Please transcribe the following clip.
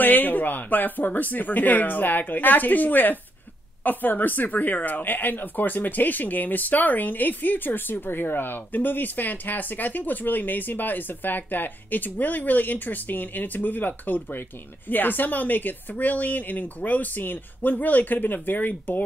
Played by a former superhero. Exactly. Acting with a former superhero. And of course, Imitation Game is starring a future superhero. The movie's fantastic. I think what's really amazing about it is the fact that it's really, really interesting, and it's a movie about codebreaking. Yeah. They somehow make it thrilling and engrossing when really it could have been a very boring.